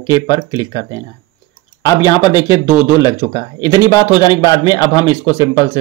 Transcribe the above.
Okay पर click कर देना है। अब यहाँ पर देखिए 2 2 लग चुका है। इतनी बात हो जाने के बाद में अब हम इसको सिंपल से